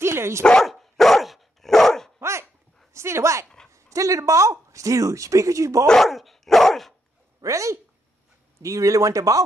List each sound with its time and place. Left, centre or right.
0.0 s dog: right
0.6 s dog: centre
2.1 s dog: right
2.9 s speech: right
3.7 s speech: right
5.9 s dog: centre
7.4 s speech: right